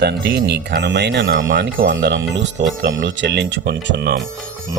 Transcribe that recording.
తండ్రి, నీ ఘనమైన నామానికి వందనములు స్తోత్రములు చెల్లించుకొనుచున్నాము.